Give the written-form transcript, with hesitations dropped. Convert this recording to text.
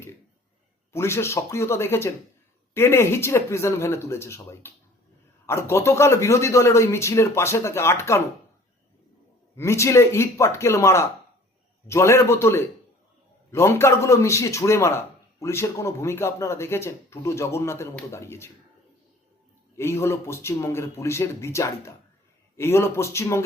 পুলিশের সক্রিয়তা দেখেছেন? টেনে হিচড়ে প্রিজন ভ্যানে তুলেছে সবাইকে। আর গতকাল বিরোধী দলের ওই মিছিলের পাশে তাকে আটকানো, মিছিলে ইট পাটকেল মারা, জলের বোতলে লঙ্কারগুলো মিশিয়ে ছুঁড়ে মারা, পুলিশের কোনো ভূমিকা আপনারা দেখেছেন? ঠুটো জগন্নাথের মতো দাঁড়িয়েছিল। এই হলো পশ্চিমবঙ্গের পুলিশের দ্বিচারিতা, এই হলো পশ্চিমবঙ্গের।